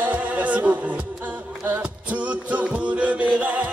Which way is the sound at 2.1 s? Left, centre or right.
Centre.